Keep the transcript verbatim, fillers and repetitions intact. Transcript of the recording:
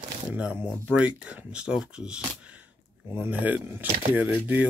And now I'm on break and stuff because I went on ahead and took care of that deal.